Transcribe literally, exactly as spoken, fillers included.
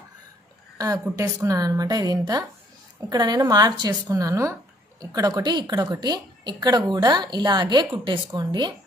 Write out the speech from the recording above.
కుట్టేసుకున్నాను అనమాట. ఇది ఇంత ఇక్కడ నేను మార్క్ చేసుకున్నాను, ఇక్కడ ఒకటి ఇక్కడ ఒకటి, ఇక్కడ కూడా ఇలాగే కుట్టేసుకోండి.